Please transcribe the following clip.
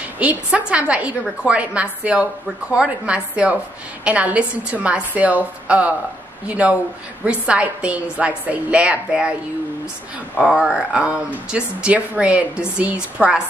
Sometimes I even recorded myself, and I listened to myself, you know, recite things like, say, lab values or just different disease processes.